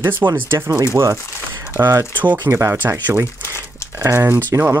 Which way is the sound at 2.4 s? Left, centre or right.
Right.